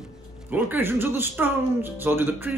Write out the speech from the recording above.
Locations of the stones. So I'll do the tree